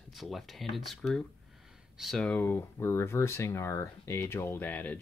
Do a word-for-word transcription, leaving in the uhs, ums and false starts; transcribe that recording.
It's a left-handed screw. So we're reversing our age-old adage.